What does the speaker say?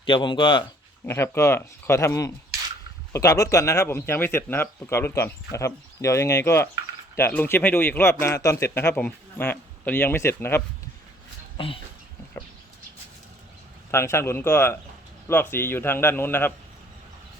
เดี๋ยวผมก็นะครับก็ขอทำ ประกอบรถก่อนนะครับ ผมยังไม่เสร็จนะครับ ประกอบรถก่อนนะครับ เดี๋ยวยังไงก็จะลงคลิปให้ดูอีกรอบนะฮะตอนเสร็จนะครับ ผมนะฮะตอนนี้ยังไม่เสร็จนะครับ ครับ ทางช่างหลุนก็ ลอกสีอยู่ทางด้านนู้นนะครับ